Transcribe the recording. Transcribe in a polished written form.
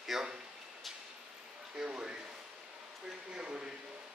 Heel. Heel, Woody. Good heel, Woody.